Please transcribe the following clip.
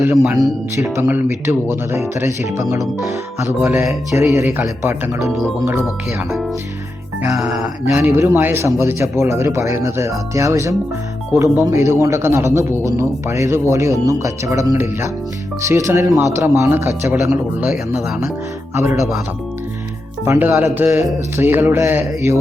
മൺ ശില്പങ്ങളും വിറ്റ് പോകുന്നത് ഇത്തരം ശില്പങ്ങളും അതുപോലെ ചെറിയ ചെറിയ കളിപ്പാട്ടങ്ങളും രൂപങ്ങളുമൊക്കെയാണ്. ഞാൻ ഇവരുമായി സംവദിച്ചപ്പോൾ അവർ പറയുന്നത് അത്യാവശ്യം കുടുംബം ഇതുകൊണ്ടൊക്കെ നടന്നു പോകുന്നു, പഴയതുപോലെ ഒന്നും കച്ചവടങ്ങളില്ല, സീസണിൽ മാത്രമാണ് കച്ചവടങ്ങൾ ഉള്ളത് എന്നതാണ് അവരുടെ വാദം. പണ്ട് കാലത്ത് സ്ത്രീകളുടെ.